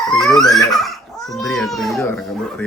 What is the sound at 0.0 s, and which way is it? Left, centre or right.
Speech, centre.